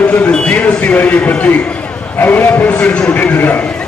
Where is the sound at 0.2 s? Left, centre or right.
Centre.